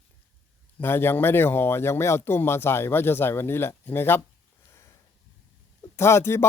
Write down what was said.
นะยังไม่ได้ห่อยังไม่เอาตุ้มมาใส่ว่าจะใส่วันนี้แหละเห็นไหมครับ ถ้าที่บ้าน